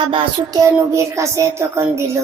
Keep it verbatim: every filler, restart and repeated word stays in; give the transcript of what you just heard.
ছুটে নবীর কাছে তখন দিল।